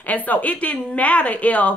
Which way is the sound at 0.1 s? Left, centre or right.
Left.